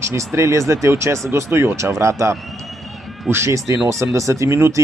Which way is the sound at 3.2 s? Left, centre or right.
Right.